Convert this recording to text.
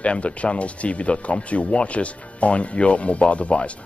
m.channelstv.com to watch us on your mobile device.